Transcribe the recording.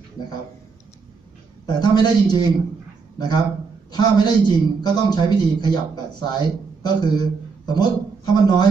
นะครับ แต่ถ้าไม่ได้จริงๆนะครับ ถ้าไม่ได้จริงๆ ก็ต้องใช้วิธีขยับ batch size ก็คือสมมติถ้ามันน้อย